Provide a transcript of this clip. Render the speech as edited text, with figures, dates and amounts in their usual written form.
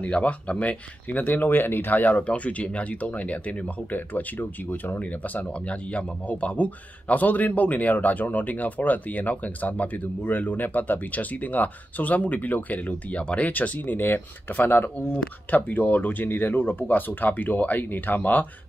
နေတာပါ။ဒါပေမဲ့ဒီနှစ်သင်းလုံးရဲ့အနေအထားရတော့ပြောင်းရွှေ့ကြေးအများကြီးသုံးနိုင်တဲ့အသင်းတွေမဟုတ်တဲ့အတွက်ချီတုပ်ကြီးကိုကျွန်တော်တို့အနေနဲ့ပတ်စံတော့အများကြီးရမှာမဟုတ်ပါဘူး။နောက်ဆုံးသတင်းပုတ်အနေနဲ့ကတော့ဒါကျွန်တော် Nottingham Forest အသင်းရဲ့နောက်ခံကစားသမားဖြစ်သူ Murillo နဲ့ပတ်သက်ပြီး Chelsea အသင်းကစုံစမ်းမှုတွေပြုလုပ်ခဲ့တယ်လို့သိရပါတယ်။ Chelsea အနေနဲ့ Defender တဦးထပ်ပြီးတော့လိုချင်နေတယ်လို့ report ကဆိုထားပြီးတော့အဲ့ဒီအနေအထားမှာ